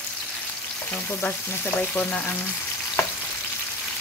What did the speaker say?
Ewan ko ba, nasabay ko na ang.